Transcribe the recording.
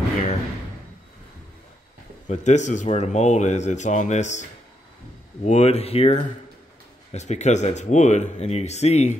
Here. But this is where the mold is. It's on this wood here. That's because that's wood, and you see